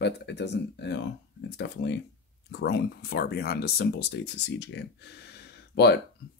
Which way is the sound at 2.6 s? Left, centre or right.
Left.